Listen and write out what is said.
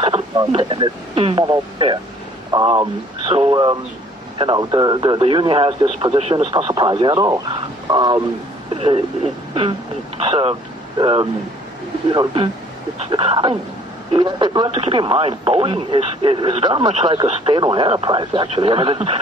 And it's not all fair. So the union has this position. It's not surprising at all. We have to keep in mind, Boeing is very much like a state-owned enterprise, actually. I mean,